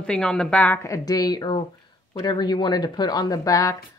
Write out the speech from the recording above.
Thing on the back, a date or whatever you wanted to put on the back.